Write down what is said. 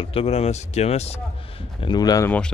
Turibdi, bir emas, ikki emas. Endi ularni.